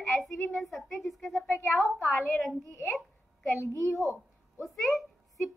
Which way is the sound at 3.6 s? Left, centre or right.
Left.